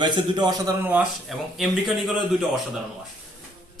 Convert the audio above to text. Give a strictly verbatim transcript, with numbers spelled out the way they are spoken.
লিভাইসের দুটো অসাধারণ ওয়াশ এবং আমেরিকান ইগলের দুটো অসাধারণ ওয়াশ।